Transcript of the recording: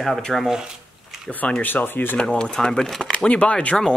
You have a Dremel, you'll find yourself using it all the time. But when you buy a Dremel,